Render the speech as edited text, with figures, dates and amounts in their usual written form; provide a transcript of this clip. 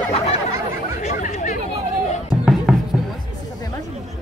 Parce que moi aussi, si ça fait mal, je bouge.